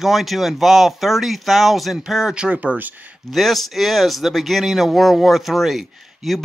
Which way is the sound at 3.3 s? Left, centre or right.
Centre.